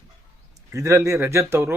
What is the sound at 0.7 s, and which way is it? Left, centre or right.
Speech, right.